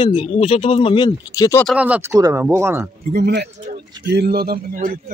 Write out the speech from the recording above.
Очередь buzma, men ketib o'tirgan zotni ko'raman, bo'lgani. Bugun mana 50 odam invalidlar.